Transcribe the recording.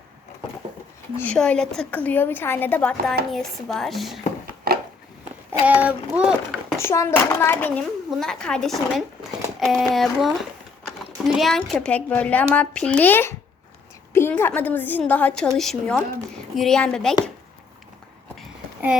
Şöyle takılıyor. Bir tane de battaniyesi var. Bu şu anda bunlar benim. Bunlar kardeşimin. Bu yürüyen köpek böyle ama pilini takmadığımız için daha çalışmıyor. Yürüyen bebek.